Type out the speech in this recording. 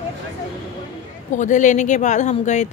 पौधे लेने के बाद हम गए।